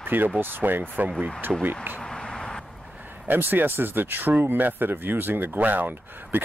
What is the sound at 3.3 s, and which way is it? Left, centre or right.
Speech, right.